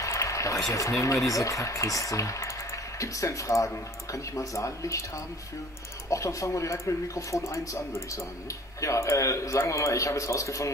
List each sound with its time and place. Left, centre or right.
0.0 s speech: left
6.0 s speech: left